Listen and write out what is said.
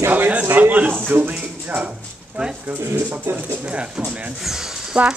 Stop building, yeah. What? Go to top one. Yeah, come on, man. Last.